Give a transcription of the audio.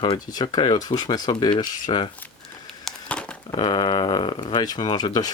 Chodzić. Ok, otwórzmy sobie jeszcze. Wejdźmy może do